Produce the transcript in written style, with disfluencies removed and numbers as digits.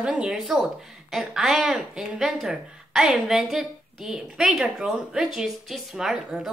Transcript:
Years old, and I am inventor. I invented the Phater drone, which is the smart little